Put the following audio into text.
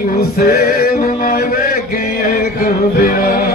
Cedo nós vê quem é campeão.